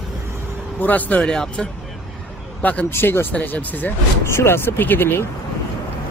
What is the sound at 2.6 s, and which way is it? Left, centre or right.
Speech, left.